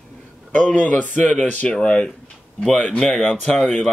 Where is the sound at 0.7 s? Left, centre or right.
Left.